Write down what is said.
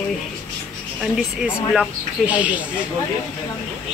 And this is black fish.